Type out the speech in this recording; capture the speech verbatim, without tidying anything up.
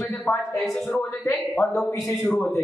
से पांच ए से शुरू होते थे और दो पी से शुरू होते।